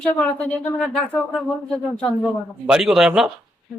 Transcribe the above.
পাড়াতে এখানকার ডাক্তারবাবুরা বলছে চন্দ্রপাড়া। বাড়ি কোথায় আপনার?